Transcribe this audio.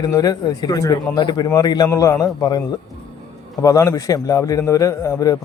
ഇരുന്നവർ ശരിക്കും നന്നായിട്ട് പെരുമാറിയില്ല എന്നുള്ളതാണ് പറയുന്നത്. അപ്പോൾ അതാണ് വിഷയം. ലാബിലിരുന്നവർ അവർ.